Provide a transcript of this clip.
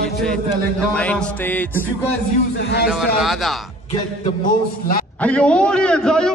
Main stage If you guys use the and our hashtag Radha. Get the most. Are you audience? Are you?